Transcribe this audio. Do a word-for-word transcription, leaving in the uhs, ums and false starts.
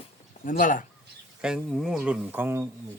แม่นว่าล่ะ แต่งูรุ่นของ